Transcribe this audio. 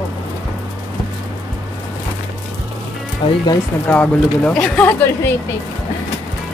Ay guys, nagkakagulo-gulo. Gulo na yung tape.